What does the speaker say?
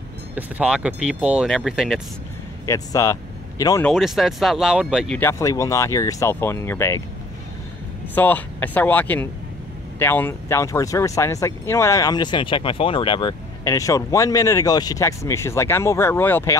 Just the talk of people and everything. It's you don't notice that it's that loud, but you definitely will not hear your cell phone in your bag. So I start walking down towards Riverside, and it's like, you know what, I'm just gonna check my phone or whatever. And it showed 1 minute ago, she texted me, she's like, I'm over at Royal Palace.